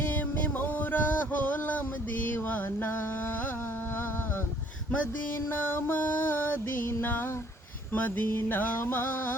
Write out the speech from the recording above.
প্রেমে মোরা হলাম দিওয়ানা। Medina Medina Medina.